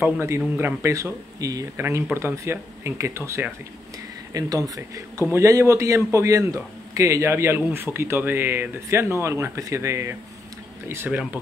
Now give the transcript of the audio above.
Fauna tiene un gran peso y gran importancia en que esto sea así. Entonces, como ya llevo tiempo viendo que ya había algún foquito de ciano, alguna especie de... Ahí se verá un poquito.